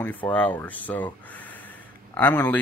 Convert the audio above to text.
24 hours. So I'm going to leave.